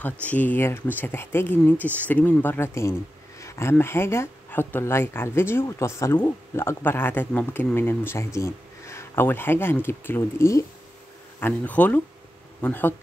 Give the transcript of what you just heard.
خطير، مش هتحتاجي ان انت تشتريه من بره تاني. اهم حاجة حطوا اللايك على الفيديو وتوصلوه لأكبر عدد ممكن من المشاهدين. أول حاجة هنجيب كيلو دقيق هننخله ونحط.